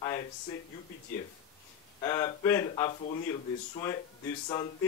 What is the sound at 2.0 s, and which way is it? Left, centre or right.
Speech, centre.